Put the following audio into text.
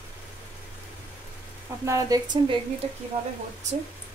আপনারা দেখছেন বেগনিটা কিভাবে হচ্ছে।